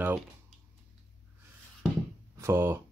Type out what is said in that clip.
No. 4.